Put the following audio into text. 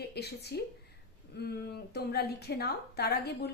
এসেছি, তোমরা লিখে নাও। তার আগে বলি।